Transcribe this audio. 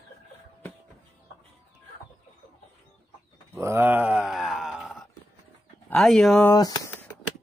Wow. Ayos.